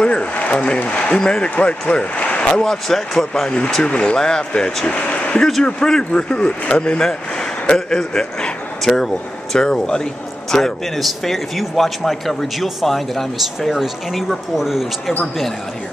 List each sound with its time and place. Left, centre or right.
0.0 s a man's voice: left
2.7 s speech: centre
3.8 s a man's voice: centre
4.8 s a sound: left
5.9 s a man's voice: centre
10.5 s speech: centre